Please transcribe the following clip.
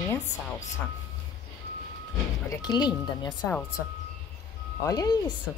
Minha salsa. Olha que linda minha salsa. Olha isso.